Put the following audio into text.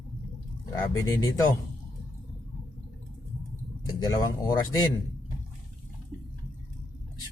Grabe din dito. Tag 2 oras din.